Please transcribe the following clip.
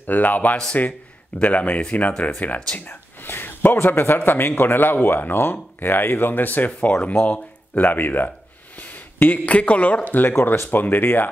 La base de la medicina tradicional china. Vamos a empezar también con el agua, ¿no? Que ahí donde se formó la vida. ¿Y qué color le correspondería